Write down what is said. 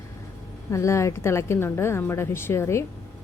നല്ലതായിട്ട് തിളയ്ക്കുന്നുണ്ട് നമ്മുടെ fish curry.